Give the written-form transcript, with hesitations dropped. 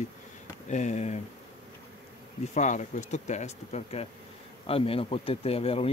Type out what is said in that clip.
di fare questo test, perché almeno potete avere un'idea.